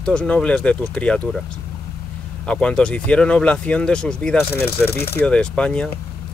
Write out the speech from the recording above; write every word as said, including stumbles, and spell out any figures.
Nobles de tus criaturas, a cuantos hicieron oblación de sus vidas en el servicio de España.